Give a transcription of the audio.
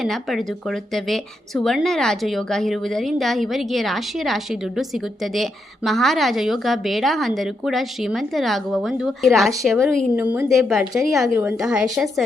ಪಡೆದುಕೊಳ್ಳುತ್ತವೆ. ಸುವರ್ಣ ರಾಜಯೋಗ ಇರುವುದರಿಂದ ಇವರಿಗೆ ರಾಶಿ ರಾಶಿ ದುಡ್ಡು ಸಿಗುತ್ತದೆ. ಮಹಾರಾಜ ಯೋಗ ಬೇಡ ಅಂದರೂ ಕೂಡ ಶ್ರೀಮಂತರಾಗುವ ಒಂದು ಈ ರಾಶಿಯವರು ಇನ್ನು ಮುಂದೆ ಭರ್ಜರಿಯಾಗಿರುವಂತಹ ಯಶಸ್ಸನ್ನು.